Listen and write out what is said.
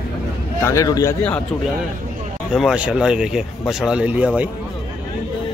टांगे टूट जाती हैं, हाथ टूट जाते हैं। माशाल्लाह ये देखिए बछड़ा ले लिया भाई।